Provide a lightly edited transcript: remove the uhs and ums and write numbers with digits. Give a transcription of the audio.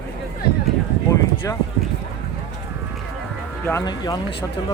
Boyunca. Yani yanlış hatırlamıyorum.